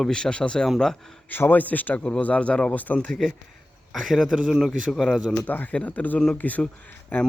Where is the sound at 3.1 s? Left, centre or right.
Centre.